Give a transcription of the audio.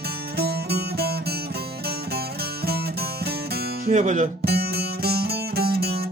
Şunu yapacağız.